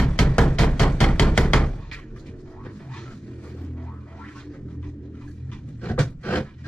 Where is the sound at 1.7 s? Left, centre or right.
Centre.